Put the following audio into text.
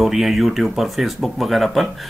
हो रही हैं यूट्यूब पर, फेसबुक वगैरह पर।